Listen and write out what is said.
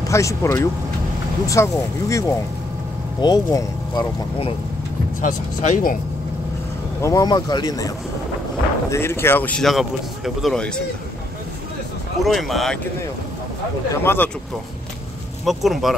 80%, 6, 640, 620, 550 바로 막 오늘 420 어마어마 깔리네요. 이제 이렇게 하고 시작해 보도록 하겠습니다. 구름이 많겠네요. 야마다 쪽도 먹구름 봐라.